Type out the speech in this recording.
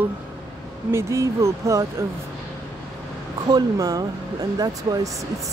Medieval part of Colmar, and that's why it's